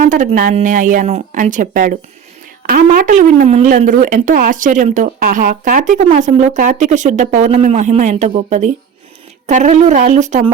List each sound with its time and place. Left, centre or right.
0.0 s speech: right